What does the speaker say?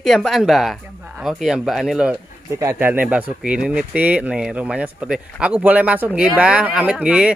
Kiyambakan, Mbah. Oh, kiyambakan ini loh. Ini keadaannya Mbah Sukini nih, Ti. Nih, rumahnya seperti. Aku boleh masuk nggih, Mbah? Amit nggih.